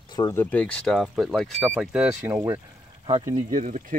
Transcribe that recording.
for the big stuff, but like stuff like this, you know, where, how can you get the